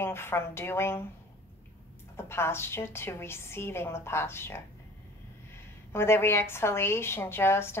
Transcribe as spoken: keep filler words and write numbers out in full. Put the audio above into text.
From doing the posture to receiving the posture. And with every exhalation, just